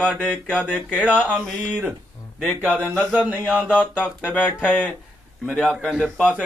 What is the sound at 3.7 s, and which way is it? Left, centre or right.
Speech, left.